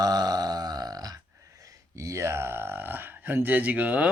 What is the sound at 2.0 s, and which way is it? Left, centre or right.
Speech, right.